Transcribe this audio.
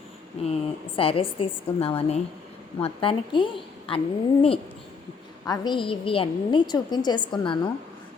శారీస్ తీసుకుందామని. మొత్తానికి అన్నీ అవి ఇవి అన్నీ చూపించేసుకున్నాను.